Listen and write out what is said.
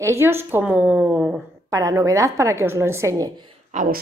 Ellos como para novedad, para que os lo enseñe a vosotros.